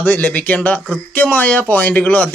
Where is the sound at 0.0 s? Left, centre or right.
Left.